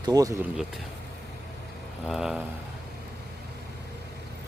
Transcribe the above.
더워서 그런 것 같아요. 아.